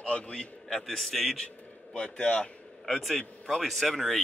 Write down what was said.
ugly at this stage, but I would say probably 7 or 8.